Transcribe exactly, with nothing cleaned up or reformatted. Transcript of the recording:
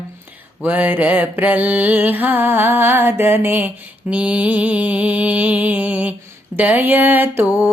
ವರ ಪ್ರಹ್ಲಾದನೆ ನೀ ದಯತೋ.